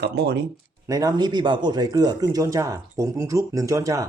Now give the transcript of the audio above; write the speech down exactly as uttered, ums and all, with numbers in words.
กับหม้อนี้ ในน้ำนี้พี่บ่าวก็ใส่เกลือครึ่งช้อนชาผงปรุงซุปหนึ่งช้อนชา